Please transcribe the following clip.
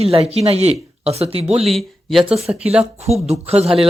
लायकी नाहीये असं ती बोलली. याचं सखीला खूप दुःख झालेलं.